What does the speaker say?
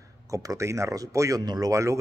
Con proteína, arroz y pollo no lo va a lograr.